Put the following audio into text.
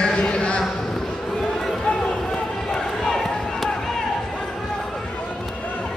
Renato.